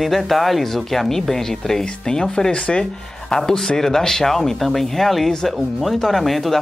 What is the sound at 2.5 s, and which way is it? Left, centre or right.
Speech, left.